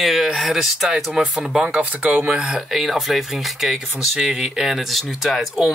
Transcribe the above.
Het is tijd om even van de bank af te komen. Eén aflevering gekeken van de serie en het is nu tijd om